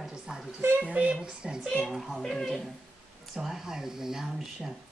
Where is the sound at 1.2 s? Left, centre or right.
Centre.